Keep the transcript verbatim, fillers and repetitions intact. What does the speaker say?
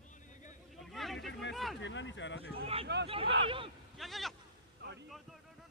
और ये क्रिकेट मैं खेलना नहीं चाह रहा था इधर।